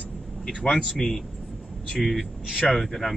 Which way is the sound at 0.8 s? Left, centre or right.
Centre.